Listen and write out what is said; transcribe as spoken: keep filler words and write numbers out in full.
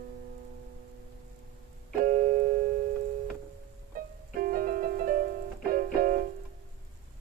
(no speech)